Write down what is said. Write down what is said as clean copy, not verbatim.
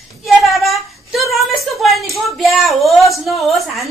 ए बाबा, त्यो रमेशको बहिनीको बिहा होस् नहोस्।